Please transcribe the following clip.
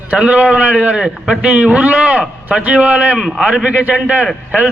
చంద్రబాబు నాయుడు గారు ప్రతి ఊర్లో సచివాలయం, RBK centre, health.